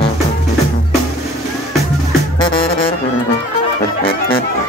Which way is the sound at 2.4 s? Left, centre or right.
Centre.